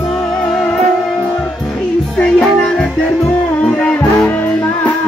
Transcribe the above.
Y se llena de ternura el alma.